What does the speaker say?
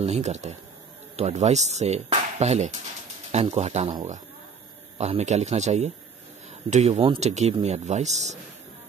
नहीं करते, तो एडवाइस से पहले एन को हटाना होगा और हमें क्या लिखना चाहिए? Do you want to give me advice?